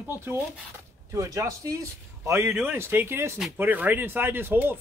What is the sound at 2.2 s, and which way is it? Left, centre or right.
Speech, right.